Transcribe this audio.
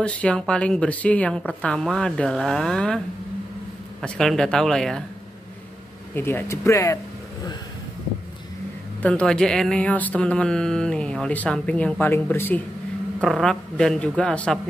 Terus yang paling bersih yang pertama adalah, pasti kalian udah tahu lah ya, ini dia, jebret. Tentu aja Eneos teman-teman. Nih oli samping yang paling bersih, kerak dan juga asapnya.